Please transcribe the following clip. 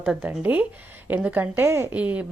అవుతుందండి. ఎందుకంటే ఈ